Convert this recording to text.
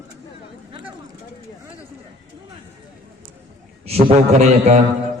Shibun khana ïa ka.